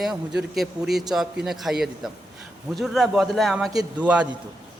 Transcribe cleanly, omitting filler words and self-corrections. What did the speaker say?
হুজুরকে পুরি চপ কিনে খাইয়ে দিতাম। হুজুররা বদলায় আমাকে দোয়া দিত।